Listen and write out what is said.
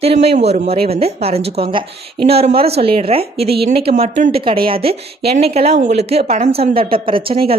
திரும்பியும் ஒரு முறை வந்து வரைஞ்சிக்கோங்க. இன்னொரு முறை சொல்லிடுறேன், இது இன்னைக்கு மட்டும்ட்டு கிடையாது. என்னைக்கெல்லாம் உங்களுக்கு பணம் சம்மந்தப்பட்ட பிரச்சனைகள்.